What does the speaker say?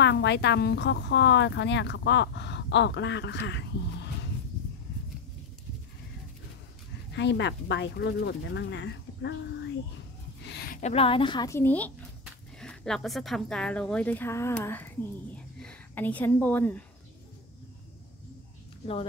วางไว้ตามข้อเขาเนี่ยเขาก็ออกรากแล้วค่ะ ให้แบบใบเขาหล่นๆไปมั่งนะเรียบร้อย เรียบร้อยนะคะทีนี้ เราก็จะทำการโรยด้วยค่ะนี่ อันนี้ชั้นบน โรย